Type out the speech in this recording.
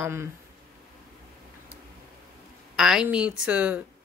I need to